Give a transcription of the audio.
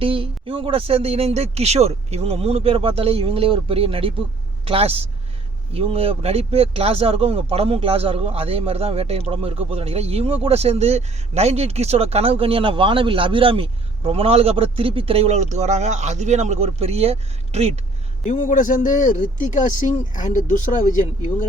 இவங்க கூட சேர்ந்து இணைந்து கிஷோர். இவங்க 3 பேரை பார்த்தாலே இவங்களே ஒரு பெரிய நடிப்பு கிளாஸ். இவங்க நடிப்பே கிளாஸாக இருக்கும், இவங்க படமும் கிளாஸாக இருக்கும். அதே மாதிரி தான் வேட்டையின் படமும் இருக்க போகுதுன்னு நினைக்கிறேன். இவங்க கூட சேர்ந்து 98 கிட்ஸோட கனவு கன்னியான வானவில் அபிராமி ரொம்ப நாளுக்கு அப்புறம் திருப்பி திரையுலகத்துக்கு வராங்க. அதுவே நம்மளுக்கு ஒரு பெரிய ட்ரீட். இவங்க கூட சேர்ந்து ரித்திகா சிங் அண்ட் துஸ்ரா விஜயன் இவங்க.